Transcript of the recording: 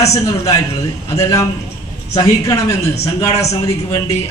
പ്രയാസങ്ങൾ ഉണ്ടായിട്ടുള്ളത്. അതെല്ലാം സഹിക്കണമെന്ന് സംഘാടക സമിതിക്ക് വേണ്ടി.